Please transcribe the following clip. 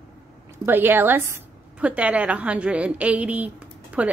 But yeah, let's put that at 180. Put